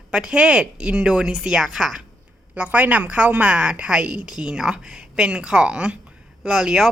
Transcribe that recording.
ประเทศอินโดนีเซียค่ะ แล้วค่อยนำเข้ามาไทยอีกทีเนาะ เป็นของ L'Oreal.